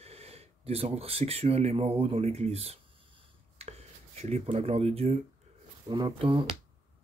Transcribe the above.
Désordres sexuels et moraux dans l'Église. Je lis pour la gloire de Dieu. On entend.